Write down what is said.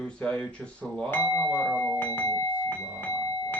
Сяючи, слава Рарогу, слава!